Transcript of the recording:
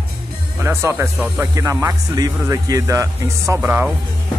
Olha só, pessoal, tô aqui na Max Livros aqui em Sobral.